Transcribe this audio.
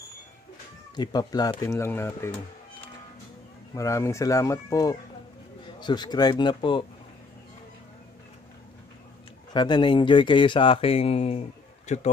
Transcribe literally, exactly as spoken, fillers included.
Ipa-flatten lang natin. Maraming salamat po. Subscribe na po. Sana na-enjoy kayo sa aking tutorial.